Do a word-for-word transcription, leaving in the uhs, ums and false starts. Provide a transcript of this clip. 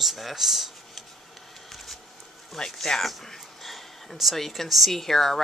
This like that. And so you can see here already.